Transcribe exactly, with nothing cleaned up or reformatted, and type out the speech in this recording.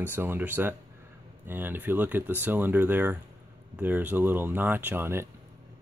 Cylinder set. And if you look at the cylinder there, there's a little notch on it.